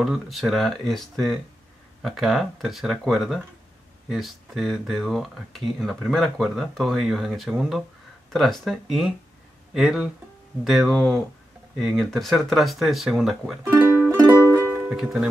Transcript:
Será este acá, tercera cuerda, este dedo aquí en la primera cuerda, todos ellos en el segundo traste y el dedo en el tercer traste, segunda cuerda. Aquí tenemos.